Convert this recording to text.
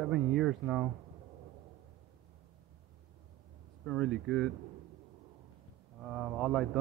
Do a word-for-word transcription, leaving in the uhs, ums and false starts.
Seven years now. It's been really good. Um, all I done.